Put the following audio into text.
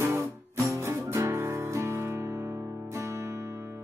(no speech)